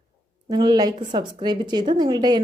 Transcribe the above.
നിങ്ങൾ like, subscribe ചെയ്ത് നിങ്ങളുടെ